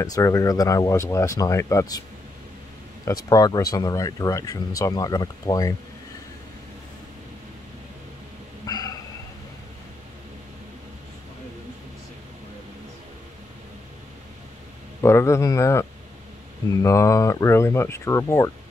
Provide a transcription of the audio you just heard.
Earlier than I was last night. That's progress in the right direction, so I'm not going to complain. But other than that, not really much to report.